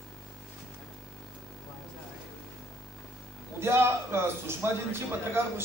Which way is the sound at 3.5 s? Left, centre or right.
Right.